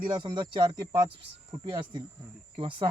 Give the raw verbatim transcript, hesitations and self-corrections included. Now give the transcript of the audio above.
दिला समजा चार ते पाच फुटवे असतील किंवा सहा.